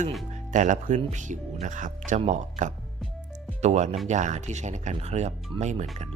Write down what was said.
ซึ่งแต่ละพื้นผิวนะครับจะเหมาะกับ ตัวน้ำยาที่ใช้ในการเคลือบไม่เหมือนกัน